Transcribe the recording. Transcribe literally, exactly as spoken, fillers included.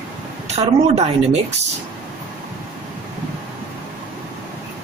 Thermodynamics.